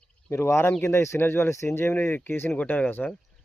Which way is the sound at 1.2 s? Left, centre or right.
Left.